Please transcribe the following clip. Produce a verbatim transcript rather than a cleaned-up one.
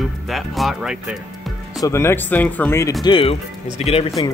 That pot right there. So the next thing for me to do is to get everything